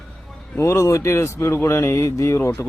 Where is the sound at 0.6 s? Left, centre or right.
Left.